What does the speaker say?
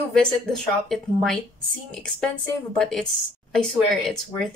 Visit the shop, it might seem expensive, but I swear it's worth